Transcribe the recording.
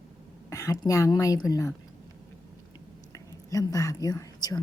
หัดย่างใหม่พู้นล่ะ ลำบากอยู่ช่วง